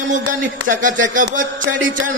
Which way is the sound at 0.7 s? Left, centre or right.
Right.